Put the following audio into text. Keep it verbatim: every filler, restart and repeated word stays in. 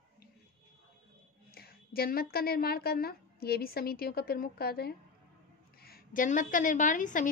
जनमत का निर्माण करना, ये भी समितियों का प्रमुख कार्य है। जनमत का निर्माण भी समिति।